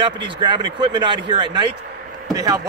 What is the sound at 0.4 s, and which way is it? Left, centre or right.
Speech, centre.